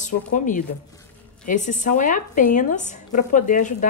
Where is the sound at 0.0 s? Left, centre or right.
Left.